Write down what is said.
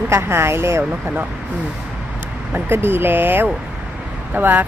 ก็หายแล้วเนาะค่ะเนาะ มันก็ดีแล้ว แต่ว่า